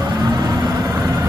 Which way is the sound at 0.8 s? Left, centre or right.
Right.